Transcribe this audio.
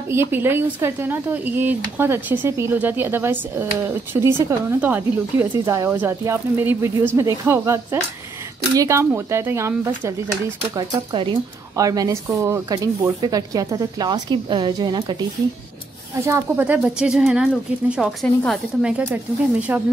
ये pillar use करते हो ना तो ये बहुत अच्छे से पील हो जाती है, अदरवाइज़ छुरी से करो ना तो आधी लौकी वैसे ही ज़ाया हो जाती है। आपने मेरी वीडियोस में देखा होगा अक्सर, तो ये काम होता है। तो यहाँ मैं बस जल्दी जल्दी इसको कट अप कर रही हूँ और मैंने इसको कटिंग बोर्ड पे कट किया था, तो क्लास की जो है ना कटी थी। अच्छा, आपको पता है बच्चे जो है ना लौकी इतने शौक से नहीं खाते, तो मैं क्या करती हूँ कि हमेशा अपना।